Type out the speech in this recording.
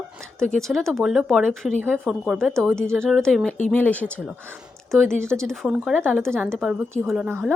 তো গেছিলো, তো বললো পরে ফ্রি হয়ে ফোন করবে। তো ওই দিদিটারও তো ইমেল এসেছিলো, তো ওই দিদিটা যদি ফোন করে তাহলে তো জানতে পারবো কী হলো না হলো।